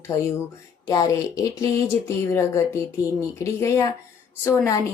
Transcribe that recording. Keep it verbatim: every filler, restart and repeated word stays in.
થયું ત્યારે એટલી જ તીવ્ર ગતિથી નીકળી ગયા. સોનાની.